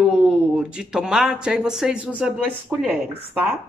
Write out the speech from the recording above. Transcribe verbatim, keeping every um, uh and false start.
De tomate, aí vocês usam duas colheres, tá?